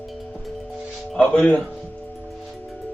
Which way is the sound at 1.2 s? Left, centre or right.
Centre.